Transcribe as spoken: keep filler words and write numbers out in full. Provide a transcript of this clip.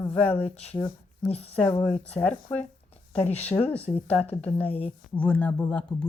Величчю місцевої церкви та рішили завітати до неї. Вона була побудована.